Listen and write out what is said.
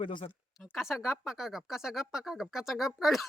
কই দাও স্যার। কাঁচা গাপ পাকা গাপ, কাঁচা গাপ পাকা গাপ, কাঁচা গাপ পাকা।